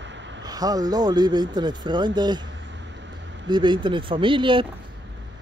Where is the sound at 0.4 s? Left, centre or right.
Centre.